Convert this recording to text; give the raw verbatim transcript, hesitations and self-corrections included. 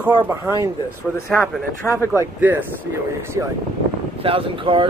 Car behind this, where this happened, and traffic like this, you know, you see like a thousand cars.